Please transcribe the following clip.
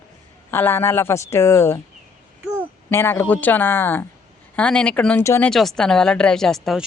అలా అనాలా ఫస్ట్. నేను అక్కడ కూర్చోనా? నేను ఇక్కడ నుంచోనే చూస్తాను ఎలా డ్రైవ్ చేస్తావు.